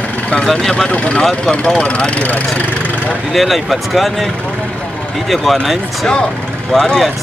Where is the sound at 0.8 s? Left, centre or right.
Left.